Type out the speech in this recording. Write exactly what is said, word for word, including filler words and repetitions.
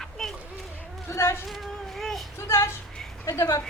Sudaş. Sudaş. Hadi bak.